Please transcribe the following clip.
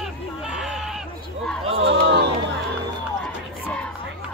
Oh.